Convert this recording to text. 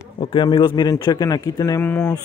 Ok amigos, miren, chequen, aquí tenemos.